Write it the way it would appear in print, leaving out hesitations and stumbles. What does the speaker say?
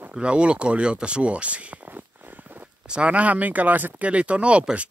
Kyllä ulkoilijoita suosii. Saa nähdä, minkälaiset kelit on.